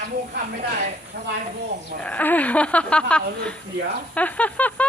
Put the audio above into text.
โมงค่ำไม่ได้สบายโมงหมด เอาลูกเสีย